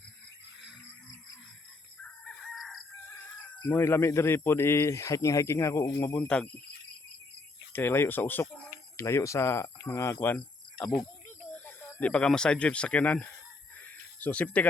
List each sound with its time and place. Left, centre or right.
2.0 s chicken: centre
2.6 s chicken: centre
3.6 s speech: left
6.1 s speech: centre
7.7 s speech: left
9.0 s speech: left
10.3 s cricket: centre
11.5 s speech: centre
13.7 s a sound: centre